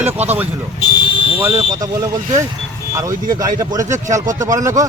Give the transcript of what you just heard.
কথা বলছিল, মোবাইলে কথা বলে বলতে আর ওইদিকে গাড়িটা পড়েছে, খেয়াল করতে পারে না গো।